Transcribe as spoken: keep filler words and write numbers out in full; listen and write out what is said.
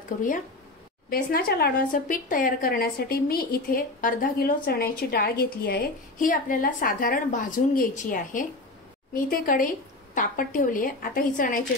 करूया. बेसनाच्या लाडवाचं पीठ तयार करण्यासाठी मी इथे अर्धा किलो चण्याची डाळ घेतली आहे. ही आपल्याला साधारण भाजून घ्यायची आहे. मी इथे कढई तापत ठेवली आहे. आता ही चण्याची